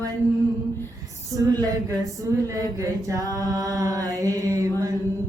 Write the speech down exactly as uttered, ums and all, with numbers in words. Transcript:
सुलग सुलग जाए मन.